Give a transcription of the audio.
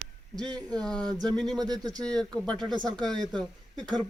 जी जमिनीमध्ये त्याची एक बटाट्यासारखं येतं, ती.